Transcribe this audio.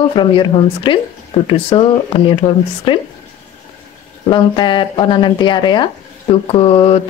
From your home screen. To do so on your home screen, long tap on an empty area to go